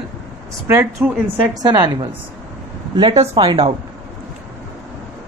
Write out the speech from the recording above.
Spread through insects and animals. Let us find out.